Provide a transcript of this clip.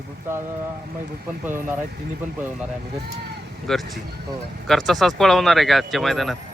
महबूब पण पळवणार आहे, तिन्ही पण पळवणार आहे आम्ही घरची. घरची. हो. घरचा साज पळवणार आहे का आजच्या मैदानात?